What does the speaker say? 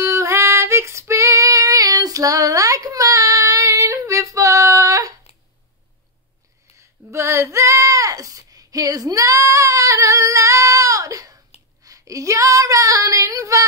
Have experienced love like mine before, but this is not allowed. You're uninvited.